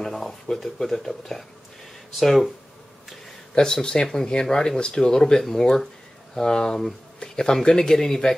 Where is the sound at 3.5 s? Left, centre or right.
Centre.